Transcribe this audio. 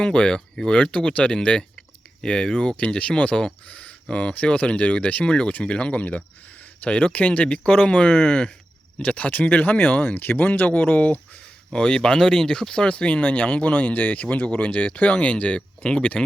거예요. 이거 12구짜리인데, 예, 이렇게 이제 심어서 세워서 이제 여기다 심으려고 준비를 한 겁니다. 자, 이렇게 이제 밑거름을 이제 다 준비를 하면 기본적으로 이 마늘이 이제 흡수할 수 있는 양분은 이제 기본적으로 이제 토양에 이제 공급이 된.